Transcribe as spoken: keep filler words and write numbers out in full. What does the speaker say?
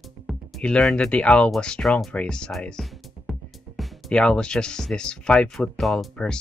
He learned that the owl was strong for his size. The owl was just this five foot tall person.